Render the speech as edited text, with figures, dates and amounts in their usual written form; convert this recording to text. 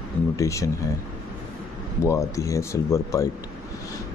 Invitation है वो आती है सिल्वर पाइट।